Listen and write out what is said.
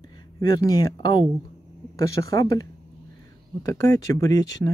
Вернее, аул Кошехабль. Вот такая чебуречная.